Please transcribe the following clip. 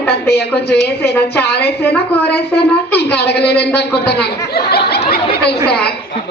అత్తయ్య కొంచెం వేసేనా, చారేసేనా, కూరేసేనా? ఇంకా అడగలేదండి అనుకుంటున్నాను తెలుసా?